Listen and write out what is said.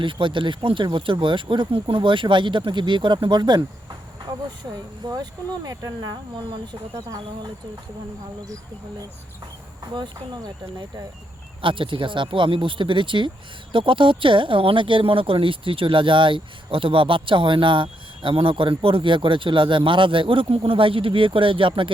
45, 50 বছর বয়স, ওইরকম কোনো বয়সের ভাই যদি আপনাকে বিয়ে করে আপনি বসবেন? অবশ্যই, বয়স কোনো ম্যাটার না, মন মানসিকতা ভালো হলে, চরিত্রবান ভালো ব্যক্তি হলে বয়স কোনো ম্যাটার না, এটা। আচ্ছা ঠিক আছে আপু, আমি বুঝতে পেরেছি। তো কথা হচ্ছে অনেকের মনে করেন স্ত্রী চলে যায় অথবা বাচ্চা হয় না, মনে করেন পরকীয়া করে চলে যায়, মারা যায়, ওরকম কোনো ভাই যদি বিয়ে করে যে আপনাকে।